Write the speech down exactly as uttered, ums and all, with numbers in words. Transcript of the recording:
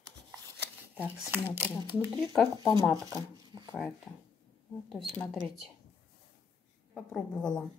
Так, смотрим. Внутри как помадка какая-то. Ну, то есть, смотрите. Попробовала.